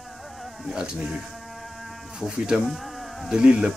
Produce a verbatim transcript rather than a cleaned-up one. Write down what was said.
Muy altine jooju. Foofu itam dalil la.